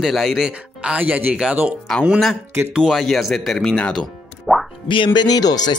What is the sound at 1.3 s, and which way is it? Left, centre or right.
Speech, centre.